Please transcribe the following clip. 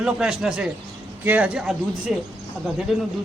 છેલ્લો પ્રશ્ન છે કે આજે આ દૂધ છે, આ ગધેડીનું દૂધ.